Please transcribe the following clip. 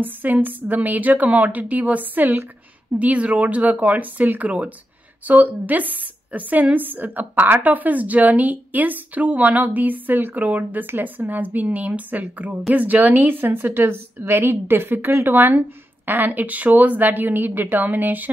Since the major commodity was silk, these roads were called Silk Roads. So this, since a part of his journey is through one of these Silk Road, this lesson has been named Silk Road. His journey, since it is very difficult one, and it shows that you need determination.